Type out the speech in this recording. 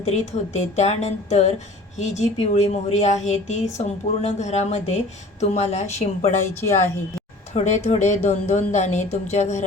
होते. त्यानंतर ही जी पिवळी मोहरी आहे ती संपूर्ण घरामध्ये तुम्हाला शिंपडायची आहे. थोडे थोडे दोन दोन दाणे तुमच्या घरात.